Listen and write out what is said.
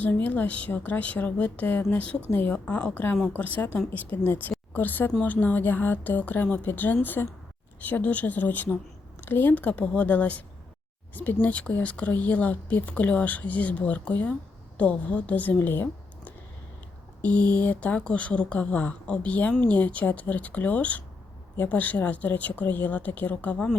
Зрозуміла, що краще робити не сукнею, а окремо корсетом і спідницею. Корсет можна одягати окремо під джинси, що дуже зручно. Клієнтка погодилась. Спідничку я скроїла півкльош зі зборкою, довго до землі. І також рукава об'ємні, четверть кльош. Я перший раз, до речі, кроїла такі рукава.